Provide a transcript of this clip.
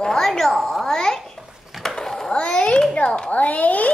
Đổi đổi đổi.